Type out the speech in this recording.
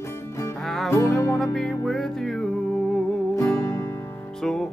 I only wanna be with you. So.